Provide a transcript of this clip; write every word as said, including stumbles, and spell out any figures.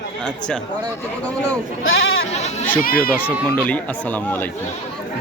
আচ্ছা, সুপ্রিয় দর্শক মণ্ডলী, আসসালামু আলাইকুম।